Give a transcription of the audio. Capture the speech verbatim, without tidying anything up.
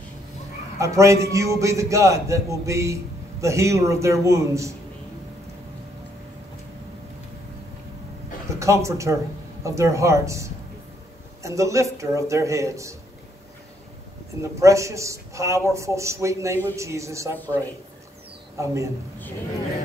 I pray that you will be the God that will be the healer of their wounds, the comforter of their hearts, and the lifter of their heads. In the precious, powerful, sweet name of Jesus, I pray. Amen. Amen.